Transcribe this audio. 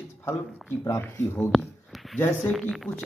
फल की प्राप्ति होगी। जैसे कि कुछ।